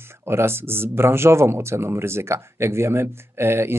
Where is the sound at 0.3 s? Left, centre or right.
Right.